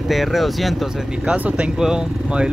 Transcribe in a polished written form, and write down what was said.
TR200. En mi caso tengo modelo.